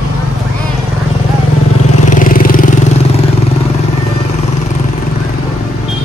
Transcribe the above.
Của ai hả?